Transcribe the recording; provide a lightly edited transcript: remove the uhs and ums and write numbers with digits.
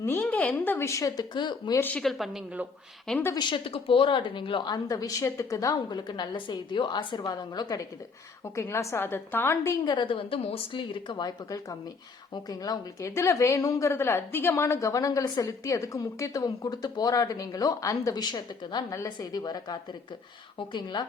நீங்க எந்த விஷயத்துக்கு முயற்சிகள் பண்ணீங்களோ, எந்த விஷயத்துக்கு போராடுனீங்களோ, அந்த விஷயத்துக்கு தான் உங்களுக்கு நல்ல செய்தியோ ஆசீர்வாதங்களோ கிடைக்குது. ஓகேங்களா? ஸோ அதை தாண்டிங்கிறது வந்து மோஸ்ட்லி இருக்க வாய்ப்புகள் கம்மி. ஓகேங்களா? உங்களுக்கு எதுல வேணுங்கிறதுல அதிகமான கவனங்களை செலுத்தி அதுக்கு முக்கியத்துவம் கொடுத்து போராடுனீங்களோ அந்த விஷயத்துக்கு தான் நல்ல செய்தி வர காத்திருக்கு. ஓகேங்களா?